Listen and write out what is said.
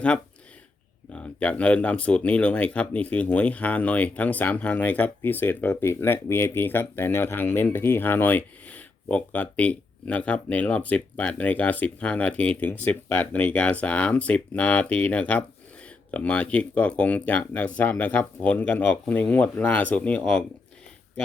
ครับ จะเดินตามสูตรนี้หรือไม่ครับ นี่คือหวยฮานอยทั้ง 3 ฮานอยครับ พิเศษปกติและ VIP ครับ แต่แนวทางเน้นไปที่ฮานอย ปกตินะครับ ในรอบ 18นาฬิกา15 นาทีถึง 18นาฬิกา30 นาทีนะครับ สมาชิกก็คงจะทราบนะครับ ผลกันออกในงวดล่าสุดนี้ออก